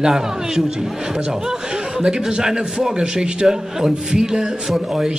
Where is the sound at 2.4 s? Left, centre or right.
Right.